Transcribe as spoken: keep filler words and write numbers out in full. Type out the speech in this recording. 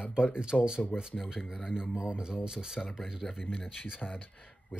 But it's also worth noting that I know Mom has also celebrated every minute she's had with.